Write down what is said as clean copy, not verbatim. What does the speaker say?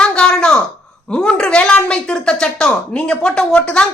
காரணம். 3 வேளாண்மை திருத்த சட்டம் நீங்க போட்ட ஓட்டு தான்.